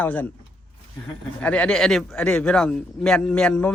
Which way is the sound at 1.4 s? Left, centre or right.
Centre.